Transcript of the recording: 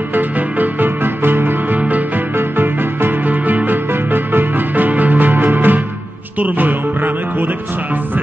Szturmują bramę kłódek trzasy.